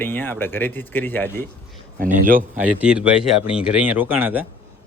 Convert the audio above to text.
અહીંયા આપણા ઘરેથી જ કરી છે આજે. અને જો આજે તીર્થભાઈ છે, આપણે ઘરે અહીંયા રોકાણા હતા.